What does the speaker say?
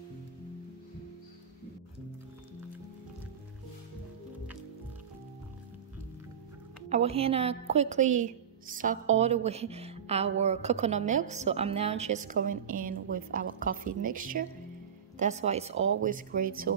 Our henna quickly suck all the way our coconut milk, so I'm now just going in with our coffee mixture. That's why it's always great to